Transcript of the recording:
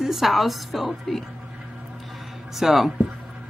This house filthy? So.